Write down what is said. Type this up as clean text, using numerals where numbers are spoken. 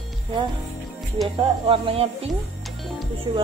Ya, biasa warnanya pink, lucu.